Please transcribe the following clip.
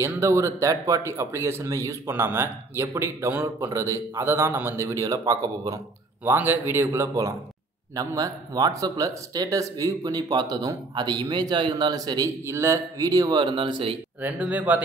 எந்த ஒரு third party அப்ளிகேஷனுமே use பண்ணாமல் எப்படி டவுன்லோட் பண்ணுறது, அதை தான் நம்ம இந்த வீடியோவில் பார்க்க போகிறோம். வாங்க வீடியோக்குள்ளே போகலாம். நம்ம வாட்ஸ்அப்பில் ஸ்டேட்டஸ் வியூ பண்ணி பார்த்ததும் அது இமேஜாக இருந்தாலும் சரி, இல்லை வீடியோவாக இருந்தாலும் சரி, ரெண்டுமே.